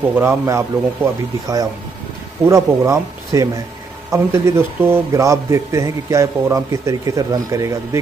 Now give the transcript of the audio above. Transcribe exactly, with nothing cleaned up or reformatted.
Programme मैं आप लोगों को अभी दिखाया हूँ, पूरा प्रोग्राम सेम है। अब हम चलिए दोस्तों ग्राफ देखते हैं कि क्या ये प्रोग्राम किस तरीके से रन करेगा। तो।